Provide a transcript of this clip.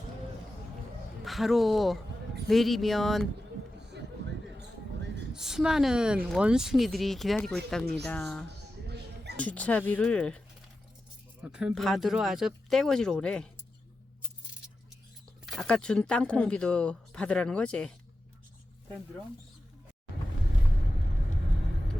바로 내리면 수많은 원숭이들이 기다리고 있답니다. 주차비를 받으러 아주 떼거지로 오네. 아까 준 땅콩비도 받으라는 거지? 10 dirhams.